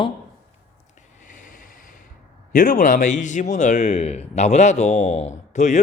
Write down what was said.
여러분 아마 이 지문을 나보다도 더.